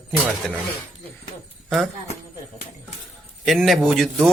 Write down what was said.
ಚಟ್ನಿ ಮಾಡ್ತೇನೆ ನಾನು. ಹಾ, ಎಣ್ಣೆ ಬೂಜು.